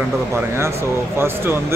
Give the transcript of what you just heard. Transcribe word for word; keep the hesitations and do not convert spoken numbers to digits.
பாருங்கள். So first வந்து.